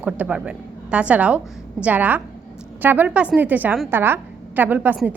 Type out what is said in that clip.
করতে পারবেন। তাছাড়াও যারা ট্রাভেল পাস নিতে চান, তারা ট্রাভেল পাস নিতে।